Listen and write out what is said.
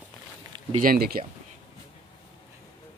Design देखिए आप।